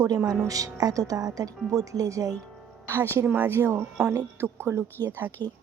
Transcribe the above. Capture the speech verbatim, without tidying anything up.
করে মানুষ এত তাড়াতাড়ি বদলে যায়। হাসির মাঝেও অনেক দুঃখ লুকিয়ে থাকে।